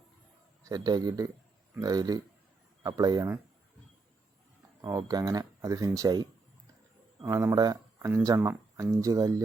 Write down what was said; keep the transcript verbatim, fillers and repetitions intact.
സെറ്റാക്കിയിട്ട് അതിൽ അപ്ലൈ ചെയ്യാണ്. ഓക്കെ, അങ്ങനെ അത് ഫിനിഷായി. അങ്ങനെ നമ്മുടെ അഞ്ചെണ്ണം, അഞ്ച് കല്ല്.